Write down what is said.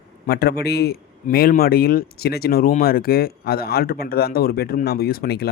மற்றபடி மேல் மாடியில் சின்ன சின்ன ரூமாக இருக்குது. அதை ஆல்ட்ரு பண்ணுறதா இருந்தால் ஒரு பெட்ரூம் நம்ம யூஸ் பண்ணிக்கலாம்.